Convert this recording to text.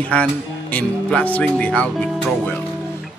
Hand in plastering the house with trowel.